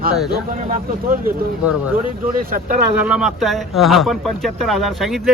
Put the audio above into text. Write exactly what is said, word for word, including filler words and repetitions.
जो कमी मागतो तोच घेतो. बरोबर. जोडी जोडी सत्तर हजारला मागताय. हा, हा. आपण पंच्याहत्तर हजार सांगितले.